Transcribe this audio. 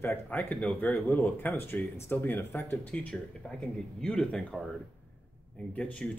In fact, I could know very little of chemistry and still be an effective teacher if I can get you to think hard and get you